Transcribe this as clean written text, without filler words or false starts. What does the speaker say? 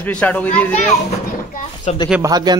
भी स्टार्ट हो गई धीरे धीरे। सब देखिए भाग गए।